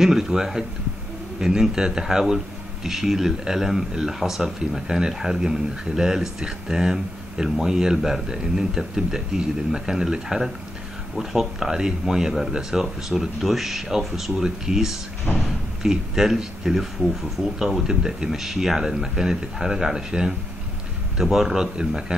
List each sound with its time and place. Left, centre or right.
0.0 s a man's voice: centre
15.3 s speech: left
15.8 s a man's voice: centre